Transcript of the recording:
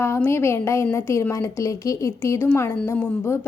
വിവാഹമേ വേണ്ട എന്ന തീരുമാനത്തിലേക്ക് എത്തിയതുമാണെന്ന് മുമ്പ്.